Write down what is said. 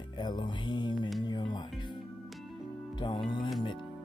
Elohim in your life. Don't limit.